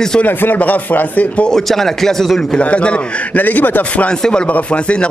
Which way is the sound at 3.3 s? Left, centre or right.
Left.